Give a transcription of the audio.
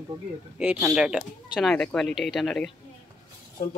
800. ಚೆನ್ನಾಗಿದೆ ಕ್ವಾಲಿಟಿ 800ಗೆ. ಸ್ವಲ್ಪ.